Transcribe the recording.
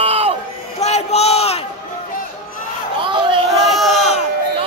Trayvon! Trayvon!